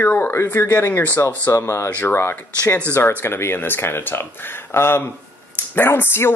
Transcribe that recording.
If you're getting yourself some Jurrac, chances are it's going to be in this kind of tub. They don't seal